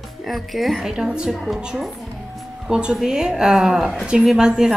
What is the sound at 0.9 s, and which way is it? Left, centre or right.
A woman's voice, centre.